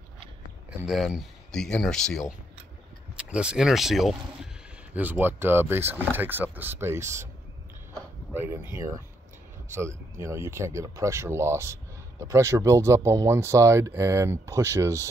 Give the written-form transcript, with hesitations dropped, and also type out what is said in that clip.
And then the inner seal. This inner seal is what basically takes up the space right in here, so that, you know, you can't get a pressure loss. The pressure builds up on one side and pushes.